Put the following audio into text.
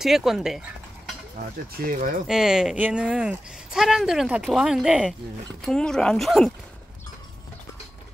뒤에 건데. 아, 저 뒤에 가요? 예, 얘는 사람들은 다 좋아하는데 네. 동물을 안 좋아하는.